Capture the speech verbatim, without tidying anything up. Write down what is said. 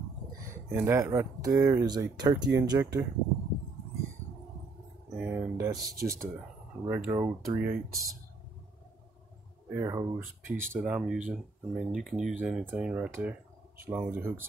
And that right there is a turkey injector. And that's just a regular old three eighths air hose piece that I'm using. I mean, you can use anything right there as long as it hooks.